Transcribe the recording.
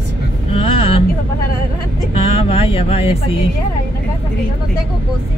Ah. Quiso pasar adelante. Ah, vaya, vaya, sí. Para que viera, hay una casa que yo no tengo cocina.